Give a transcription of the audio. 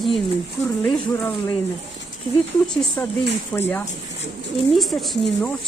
Й курли журавлине, квітучі сади і поля, і місячні ночі.